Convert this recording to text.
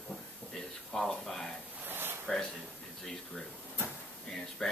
As qualified, impressive as these group, and especially.